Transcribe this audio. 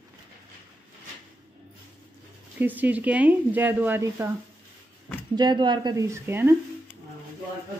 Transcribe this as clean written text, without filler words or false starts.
किस चीज के हैं? जय द्वारिका, जय द्वारकाधीश के है ना।